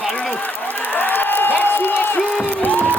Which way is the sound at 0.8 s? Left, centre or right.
Left.